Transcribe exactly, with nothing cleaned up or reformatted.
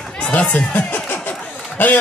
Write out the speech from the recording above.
So that's it. Anyway.